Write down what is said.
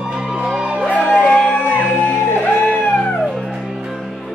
LA lady.